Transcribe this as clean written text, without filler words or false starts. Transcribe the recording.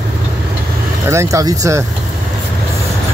Rękawice.